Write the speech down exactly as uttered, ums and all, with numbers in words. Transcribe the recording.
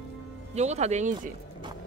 요거 다 냉이지?